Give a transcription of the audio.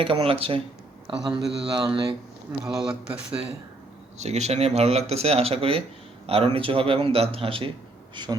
কেমন লাগছে? আলহামদুলিল্লাহ, অনেক ভালো লাগতেছে। চিকিৎসা নিয়ে ভালো লাগতেছে। আশা করি আরও নিচু হবে এবং দাঁত হাসি।